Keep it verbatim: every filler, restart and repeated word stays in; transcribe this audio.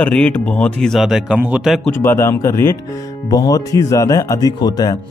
Rate बहुत ही ज़्यादा कम होता है, कुछ बादाम का रेट बहुत ही ज़्यादा अधिक होता है।